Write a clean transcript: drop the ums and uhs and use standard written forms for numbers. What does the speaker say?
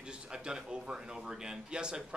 I've done it over and over again. Yes, I've